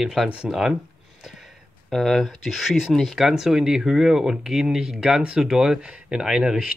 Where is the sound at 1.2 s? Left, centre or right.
Centre.